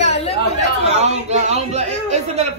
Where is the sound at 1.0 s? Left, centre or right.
Right.